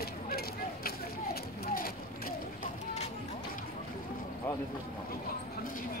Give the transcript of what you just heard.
아, 네.